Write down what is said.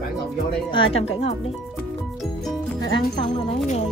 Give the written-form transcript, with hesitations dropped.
Cải ngọt vô đây. À, trồng cải ngọt đi. Rồi ăn xong rồi lấy về.